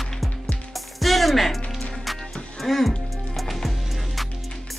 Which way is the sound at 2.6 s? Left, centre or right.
Centre.